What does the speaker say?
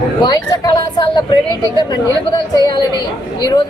వైద్య కళాశాలల ప్రైవేటీకరణ నిలుపుదల చేయాలని ఈరోజు.